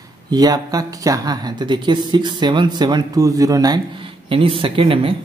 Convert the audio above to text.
ये आपका क्या है, तो देखिए 677209 यानी सेकेंड में।